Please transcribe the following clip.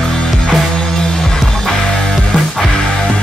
(no speech)